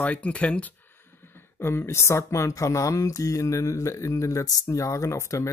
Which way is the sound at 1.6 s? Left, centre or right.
Left.